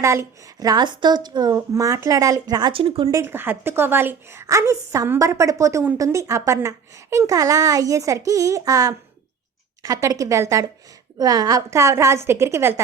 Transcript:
రాజుతో మాట్లాడాలి, రాజుని గుండెకి హత్తుకోవాలి అని సంబరపడిపోతూ ఉంటుంది అపర్ణ. ఇంకా అలా అయ్యేసరికి అక్కడికి వెళ్తాడు, రాజు దగ్గరికి వెళ్తాడు.